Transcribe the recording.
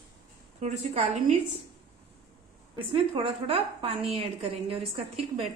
थोड़ी सी काली मिर्च, इसमें थोड़ा थोड़ा पानी ऐड करेंगे और इसका थिक बैटर।